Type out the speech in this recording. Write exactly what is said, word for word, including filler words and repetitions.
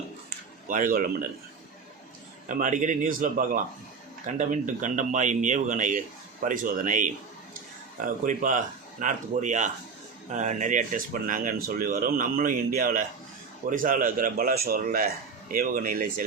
வாழ்க வளமுடன். நம்ம அடிக்கடி நியூஸில் பார்க்கலாம், கண்டமின் கண்டம்பாயும் ஏவுகணை பரிசோதனை. குறிப்பாக நார்த் கொரியா நிறையா டெஸ்ட் பண்ணாங்கன்னு சொல்லி வரும். நம்மளும் இந்தியாவில் ஒரிசாவில் இருக்கிற பலாசோரில் ஏவுகணைகளை.